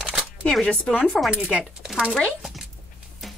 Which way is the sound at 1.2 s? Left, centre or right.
Centre.